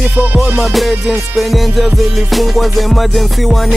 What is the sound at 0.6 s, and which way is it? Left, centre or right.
Music, centre.